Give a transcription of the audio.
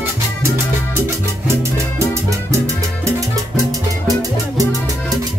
(no speech)